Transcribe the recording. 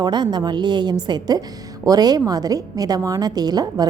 அந்த மல்லியையும் சேர்த்து ஒரே மாதிரி மிதமான தீயில.